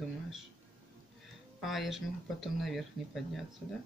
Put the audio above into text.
Думаешь? А, я же могу потом наверх не подняться, да?